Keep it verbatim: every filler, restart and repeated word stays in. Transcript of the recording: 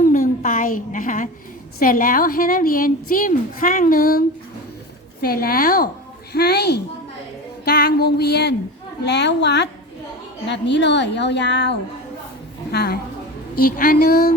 หนึ่งไปนะคะ เสร็จแล้วให้นักเรียนจิ้มข้างหนึ่ง เสร็จแล้วให้ กลางวงเวียนแล้ววัด แบบนี้เลยยาวๆค่ะ อีกอันนึง